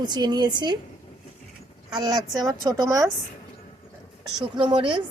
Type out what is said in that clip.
কুচিয়ে নিয়েছি। আর লাগছে আমার ছোট মাছ, শুকনো মরিচ।